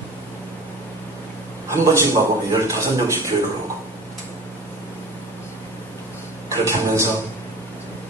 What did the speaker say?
한 번씩 막 오면 15명씩 교회를 오고 그렇게 하면서.